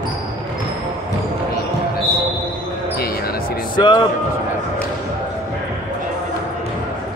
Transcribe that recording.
Yeah, Giannis, he didn't Sub.